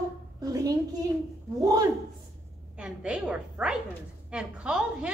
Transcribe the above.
Blinking once. And they were frightened and called him.